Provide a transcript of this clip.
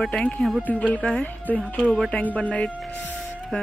Tank यहाँ पर tubewell का है, तो यहाँ पर ओवर टैंक बन रहा है।